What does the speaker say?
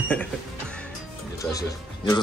W międzyczasie nie.